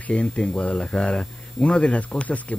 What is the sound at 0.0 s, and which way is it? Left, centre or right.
Speech, left.